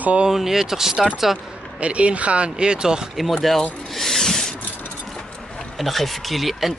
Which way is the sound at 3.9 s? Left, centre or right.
Centre.